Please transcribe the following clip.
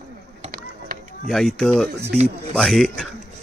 या इथं डीप आहे.